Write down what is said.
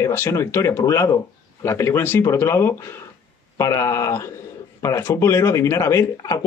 Evasión o Victoria. Por un lado, la película en sí, por otro lado, para el futbolero adivinar a ver a